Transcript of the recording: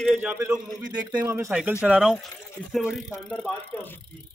है जहाँ पे लोग मूवी देखते हैं, वहाँ मैं साइकिल चला रहा हूँ। इससे बड़ी शानदार बात क्या हो सकती है।